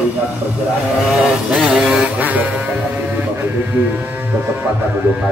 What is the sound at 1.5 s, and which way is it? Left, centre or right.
Music, centre.